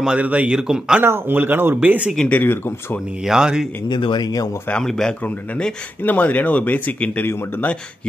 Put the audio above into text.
மாதிரி தான் இருக்கும். ஆனால் உங்களுக்கான ஒரு பேசிக் இன்டர்வியூ இருக்கும். ஸோ நீங்கள் யார், எங்கேருந்து வரீங்க, உங்கள் ஃபேமிலி பேக்ரவுண்ட் என்னன்னு இந்த மாதிரியான ஒரு பேசிக் இன்டர்வியூ மட்டும்தான்.